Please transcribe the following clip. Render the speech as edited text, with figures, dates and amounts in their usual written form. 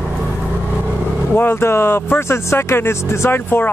While the first and second is designed for